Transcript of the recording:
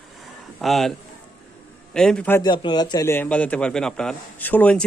আর এই এমপ্লিফায়ার দিয়ে আপনারা চাইলে বাজাতে পারবেন আপনার 16 ইঞ্চি।